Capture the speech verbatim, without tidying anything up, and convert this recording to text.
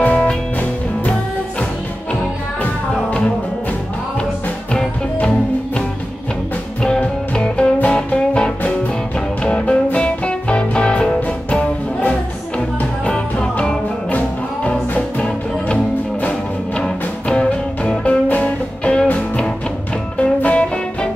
Minutes seem like hours, hours seem like days. Minutes seem like hours, hours seem like days.